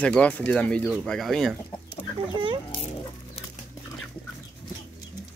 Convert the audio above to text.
Você gosta de dar milho pra galinha? Uhum.